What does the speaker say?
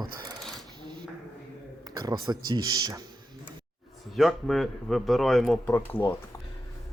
От. Красотища. Як ми вибираємо прокладку?